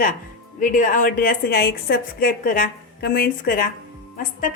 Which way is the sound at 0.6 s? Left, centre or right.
Left.